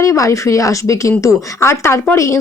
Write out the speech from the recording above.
বাড়ি ফিরে আসবে কিন্তু। আর তারপরে।